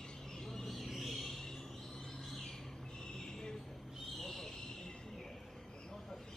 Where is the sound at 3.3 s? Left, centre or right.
Left.